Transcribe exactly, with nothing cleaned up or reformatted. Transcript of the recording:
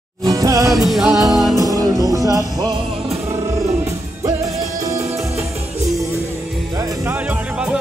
Que mirar-nos a fort. Estaba yo flipando.